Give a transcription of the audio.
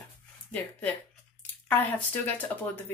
There. I have still got to upload the video.